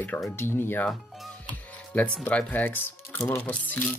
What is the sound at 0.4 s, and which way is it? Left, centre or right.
Speech, left.